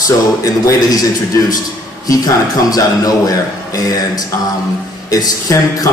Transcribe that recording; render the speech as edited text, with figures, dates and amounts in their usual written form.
So in the way that he's introduced, he kind of comes out of nowhere, and it's him.